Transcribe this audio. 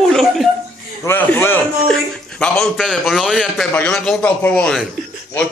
Veo. Va por ustedes, por no venir a Estepa, yo me como todos los polvorones.